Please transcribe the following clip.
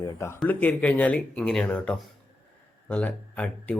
കേട്ടോ. ഉള്ളിൽ കയറി കഴിഞ്ഞാൽ ഇങ്ങനെയാണ് കേട്ടോ, നല്ല അടിപൊളി.